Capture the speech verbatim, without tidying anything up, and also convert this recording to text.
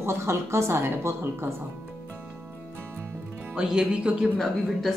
बहुत हल्का सा है, बहुत हल्का सा। और ये भी क्योंकि अभी विंटर।